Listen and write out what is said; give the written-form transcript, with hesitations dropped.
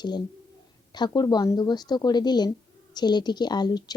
ঠাকুর বন্দোবস্ত করে দিলেন ছেলেটিকে আলুর।